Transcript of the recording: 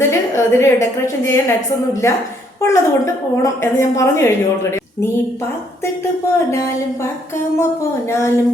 ഇതിൽ ഡെക്കറേഷൻ ചെയ്യാൻ നട്ട്സ് ഒന്നും ഇല്ല, ഉള്ളത് കൊണ്ട് പോകണം എന്ന് ഞാൻ പറഞ്ഞു കഴിഞ്ഞു ഓൾറെഡി. നീ പാത്തിട്ട് പോനാലും പാക്കാമ പോനാലും.